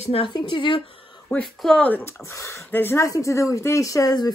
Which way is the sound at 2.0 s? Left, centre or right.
Left.